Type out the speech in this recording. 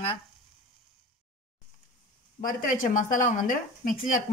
வறுத்து வச்ச மசாலா வந்து மிக்ஸி ஜாருக்கு.